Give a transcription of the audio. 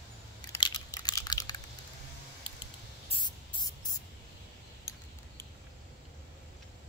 (no speech)